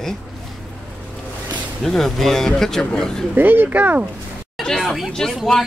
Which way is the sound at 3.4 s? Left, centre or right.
Right.